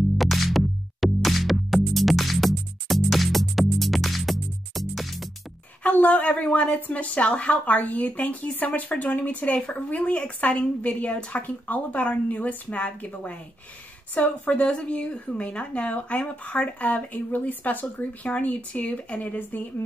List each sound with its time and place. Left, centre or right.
0.2 s music: centre
5.9 s a woman's voice: left